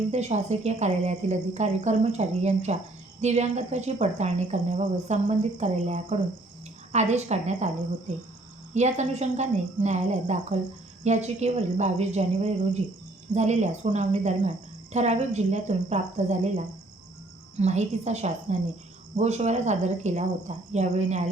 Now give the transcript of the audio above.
विविध शासकीय कार्यालयातील अधिकारी, कर्मचारी यांच्या दिव्यांगत्वाची पडताळणी करण्याबाबत संबंधित कार्यालयाकडून आदेश काढण्यात आले होते. याच अनुषंगाने न्यायालयात दाखल याचिकेवरील 22 जानेवारी रोजी झालेल्या सुनावणीदरम्यान ठराविक जिल्ह्यातून प्राप्त झालेल्या माहितीचा शासनाने गोषवारा सादर केला होता. यावेळी न्यायालयाने.